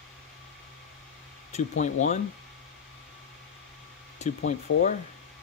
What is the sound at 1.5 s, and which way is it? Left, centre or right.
Speech, left.